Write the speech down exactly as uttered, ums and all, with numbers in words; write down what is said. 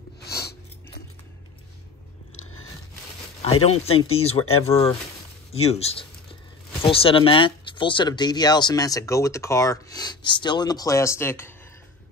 I don't think these were ever used. Full set of mat, full set of Davey Allison mats that go with the car, still in the plastic.